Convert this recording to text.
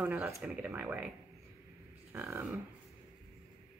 Oh no, that's gonna get in my way.